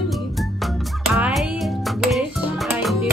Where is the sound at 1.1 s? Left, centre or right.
Centre.